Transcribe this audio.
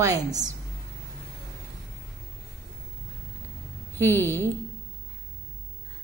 Coins. He.